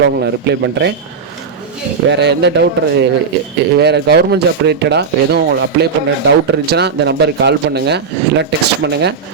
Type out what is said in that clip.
உங்களுக்கு ரிப்ளை பண்ணுறேன். வேறு எந்த டவுட், வேறு கவர்மெண்ட் ஜாப் ரிலேட்டடாக எதுவும் உங்களுக்கு அப்ளை பண்ணுற டவுட் இருந்துச்சுன்னா இந்த நம்பருக்கு கால் பண்ணுங்கள், இல்லை டெக்ஸ்ட் பண்ணுங்கள்.